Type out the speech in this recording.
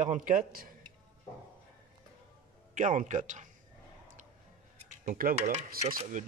44, 44. Donc là voilà, ça veut